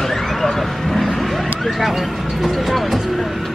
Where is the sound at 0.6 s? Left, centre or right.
Centre.